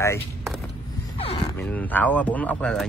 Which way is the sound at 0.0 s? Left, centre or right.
Centre.